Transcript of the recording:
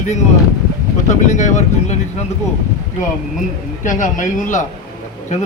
కొత్త బిల్డింగ్ అయ్యే వరకు ఇండ్లను ఇచ్చినందుకు ముఖ్యంగా మైలుగుండ్ల చంద్ర.